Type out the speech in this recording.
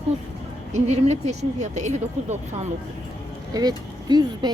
İndirimli peşin fiyatı 59,99. Evet, düz.